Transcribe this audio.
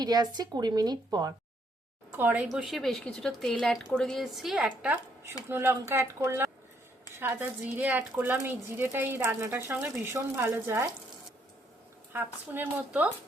ফিরে আসছি 20 মিনিট পর। কড়াই বসিয়ে বেশ কিছুটা তেল অ্যাড করে দিয়েছি। একটা শুকনো লঙ্কা অ্যাড করলাম, সাদা জিরে অ্যাড করলাম। এই জিরেটা এই রান্নাটার সঙ্গে ভীষণ ভালো যায়। হাফ স্পুনের মতো।